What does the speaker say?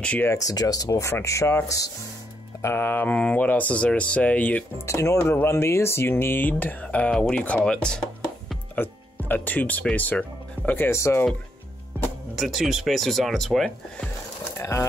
GX adjustable front shocks. What else is there to say? In order to run these, you need, what do you call it? A tube spacer. Okay, so the tube spacer's on its way.